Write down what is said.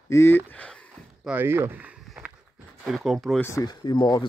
E tá aí, ó. Ele comprou esse imóvel.